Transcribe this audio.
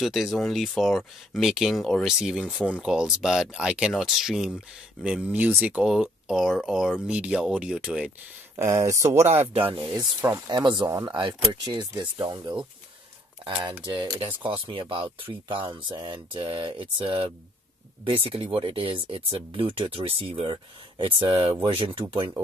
Bluetooth is only for making or receiving phone calls, but I cannot stream music or media audio to it. So what I've done is, from Amazon, I've purchased this dongle, and it has cost me about £3, and it's a basically what it is, it's a Bluetooth receiver. It's a version 2.0.